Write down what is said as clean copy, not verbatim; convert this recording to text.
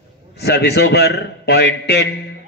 Service over, point 10.